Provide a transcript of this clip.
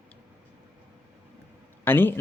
आणि.